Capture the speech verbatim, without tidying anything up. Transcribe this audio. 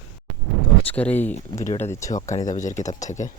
তো আজকের এই ভিডিওটা দিচ্ছি হক্কানি তাবিজের কিতাব থেকে।